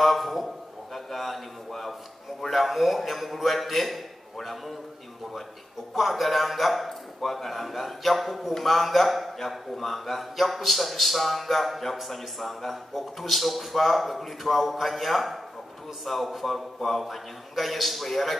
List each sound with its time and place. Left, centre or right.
0.0 s a man's voice: centre
5.9 s speech: centre